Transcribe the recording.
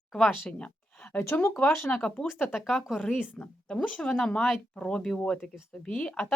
Квашення. Чому квашена капуста така корисна? Тому що вона має пробіотики в собі, а